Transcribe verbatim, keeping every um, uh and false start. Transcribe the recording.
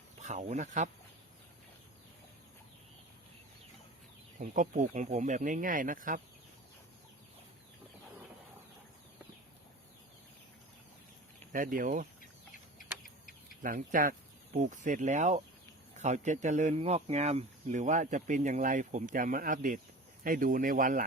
เผานะครับ ผมก็ปลูกของผมแบบง่ายๆนะครับ และเดี๋ยว หลังจากปลูกเสร็จแล้ว เขาจะเจริญงอกงาม หรือว่าจะเป็นอย่างไรผมจะมาอัปเดตให้ดูในวันหลัง